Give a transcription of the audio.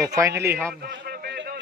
तो फाइनली हम।